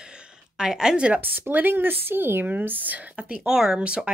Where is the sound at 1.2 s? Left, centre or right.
Right.